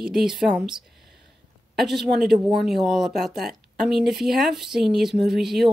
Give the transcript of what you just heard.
these films. I just wanted to warn you all about that. I mean, if you have seen these movies, you'll